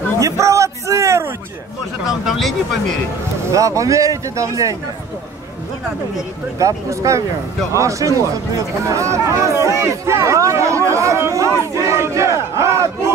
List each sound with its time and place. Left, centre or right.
0.2 s a sound: right
2.2 s speech: centre
3.5 s speech: right
6.6 s speech: right
11.7 s battle cry: right